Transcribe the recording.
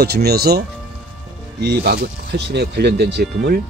주면서 이 칼슘에 관련된 제품을.